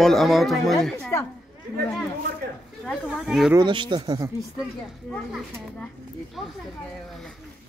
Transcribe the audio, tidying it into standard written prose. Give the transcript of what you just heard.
Amount of money. یورو نشته.